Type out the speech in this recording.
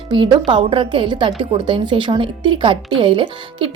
വീണ്ടും പൗഡറൊക്കെ അതിൽ തട്ടി കൊടുത്തതിന് ശേഷമാണ് ഇത്തിരി കട്ടി അതിൽ കിട്ടി.